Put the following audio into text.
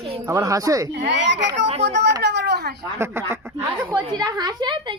আবার হাসে? হ্যাঁ, এক এক ও কথা বললো, আবার ও হাসে। কচিরা হাসে। তাই।